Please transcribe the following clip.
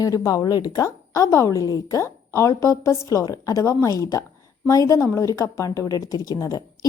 ഒരു ബൗൾ എടുക്കുക. ആ ബൗളിലേക്ക് all purpose floor അഥവാ മൈദ നമ്മളൊരു കപ്പാണ് ഇവിടെ എടുത്തിരിക്കുന്നത്.